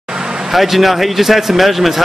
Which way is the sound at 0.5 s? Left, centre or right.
Centre.